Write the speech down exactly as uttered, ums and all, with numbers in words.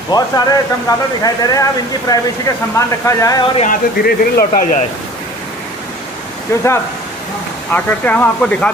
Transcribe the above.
बहुत सारे चमगादड़ दिखाई दे रहे हैं। अब इनकी प्राइवेसी का सम्मान रखा जाए और यहाँ से धीरे धीरे लौटा जाए। क्यों साहब, आकर के हम आपको दिखा।